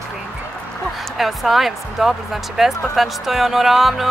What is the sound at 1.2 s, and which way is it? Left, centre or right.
Speech, centre.